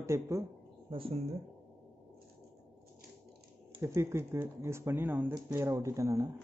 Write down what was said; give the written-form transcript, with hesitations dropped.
Tape plus வந்து ஃபெவிக்விக்கு use பண்ணி நான் வந்து கிளியராக ஒட்டிட்டேன் நான்.